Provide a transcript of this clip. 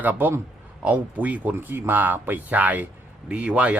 ครับผมเอาปุ๋ยคนขี้มาไปใช้ดีว่า